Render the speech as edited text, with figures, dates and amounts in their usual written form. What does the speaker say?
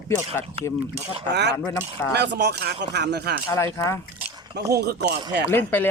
เปรี้ยวตัดเค็มแล้วก็ตัดหวานด้วยน้ำตาล แม่สมอขาขอถามหน่อยค่ะ อะไรคะ มะฮุ่งคือกรอบแท้ เล่นไปแล้ว